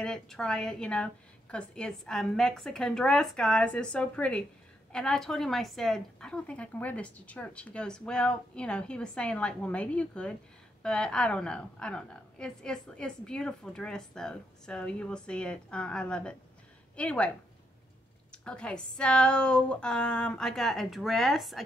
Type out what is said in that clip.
It, try it, you know, because it's a Mexican dress, guys. It's so pretty. And I told him, I said, I don't think I can wear this to church. He goes, well, you know, he was saying like, well, maybe you could, but I don't know. I don't know. It's a beautiful dress though. So you will see it. I love it. Anyway, okay, so I got a dress. I